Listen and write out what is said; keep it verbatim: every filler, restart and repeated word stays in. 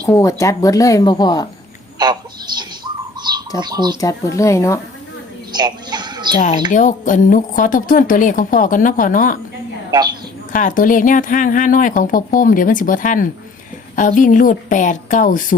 คู่ก็จัดเบิดเลยบ่พ่อ ครับ จับคู่จัดเบิดเลยเนาะ ครับ จ้าเดี๋ยวอันนุกขอทบทวนตัวเลขของพ่อกันเนาะพ่อเนาะ ครับ ค่ะ ตัวเลขแนวทางห้าน้อยของพ่อพุ่มเดี๋ยวมันสิบ่ทันเอ่อวิ่งรูดแปดเก้า